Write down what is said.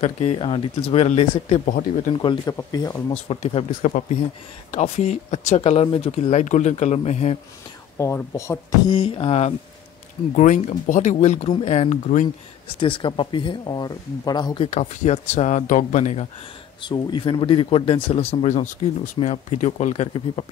करके डिटेल्स वगैरह ले सकते हैं। बहुत ही बेहतरीन क्वालिटी का पपी है, ऑलमोस्ट 45 डेज का पपी है। काफ़ी अच्छा कलर में, जो कि light golden colour में है और बहुत ही ग्रोइंग, बहुत ही well groom and growing stage का पपी है और बड़ा होकर काफ़ी अच्छा डॉग बनेगा। So if anybody required then sellers number is on screen, उसमें आप वीडियो कॉल करके भी पपी।